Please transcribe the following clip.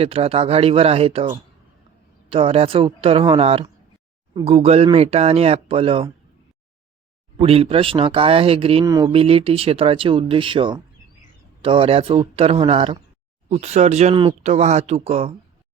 क्षेत्रात आघाडीवर आहेत? तर याचं उत्तर होणार गुगल, मेटा आणि ॲपल. पुढील प्रश्न, काय आहे ग्रीन मोबिलिटी क्षेत्राचे उद्देश? तर याचं उत्तर होणार उत्सर्जनमुक्त वाहतूक.